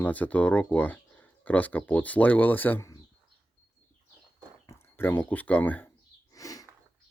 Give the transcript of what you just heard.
17-го року, а краска поотслаювалася прямо кусками.